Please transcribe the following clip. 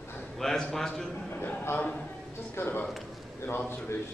Last question? Yeah, just kind of an observation.